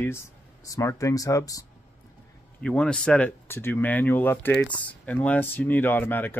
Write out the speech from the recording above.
These SmartThings hubs, you want to set it to do manual updates unless you need automatic